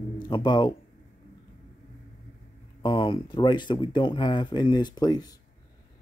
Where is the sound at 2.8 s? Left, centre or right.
Centre.